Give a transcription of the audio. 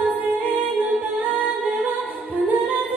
せの種は必ず。